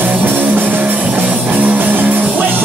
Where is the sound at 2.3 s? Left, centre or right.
Right.